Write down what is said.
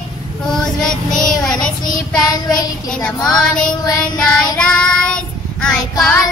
Who's with me when I sleep and wake, in the morning when I rise? I call.